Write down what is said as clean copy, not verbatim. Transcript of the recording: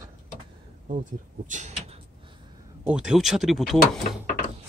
어우, 더럽지. 대우차들이 보통.